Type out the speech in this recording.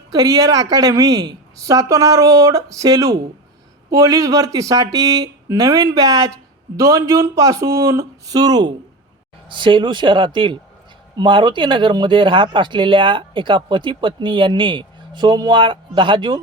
Career academy, Satona road, Selu. Police भरतीसाठी नवीन batch 2 जूनपासून सुरू. सेलू शहरातील मारुतीनगरमध्ये राहत असलेल्या एका पती पत्नी यांनी सोमवार 10 जून.